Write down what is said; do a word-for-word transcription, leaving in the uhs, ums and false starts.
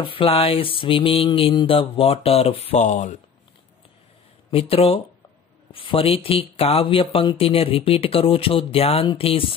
Fly swimming in the waterfall. મિત્રો, ફરીથી કાવ્ય પંક્તિને રિપીટ કરું છું, ધ્યાનથી.